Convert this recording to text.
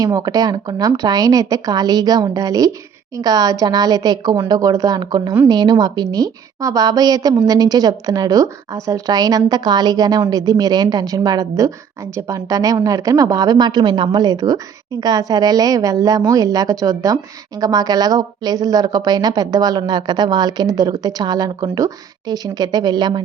మేము ఒకటే అనుకున్నాం, ట్రైన్ అయితే ఖాళీగా ఉండాలి, ఇంకా జనాలు అయితే ఎక్కువ ఉండకూడదు అనుకున్నాం నేను మా పిన్ని. మా బాబాయ్ అయితే ముందు నుంచే చెప్తున్నాడు, అసలు ట్రైన్ అంతా ఖాళీగానే ఉండిద్ది, మీరేం టెన్షన్ పడద్దు అని చెప్పి అంటానే ఉన్నాడు. కానీ మా బాబాయ్ మాటలు మేము నమ్మలేదు. ఇంకా సరేలే వెళ్దాము, వెళ్ళాక చూద్దాం, ఇంకా మాకు ఎలాగో ప్లేసులు దొరకకపోయినా పెద్దవాళ్ళు ఉన్నారు కదా, వాళ్ళకైనా దొరికితే చాలు అనుకుంటూ స్టేషన్కి అయితే వెళ్ళామండి.